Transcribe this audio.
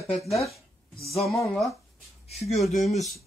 Sepetler zamanla şu gördüğümüz